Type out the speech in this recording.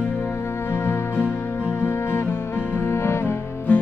(no speech)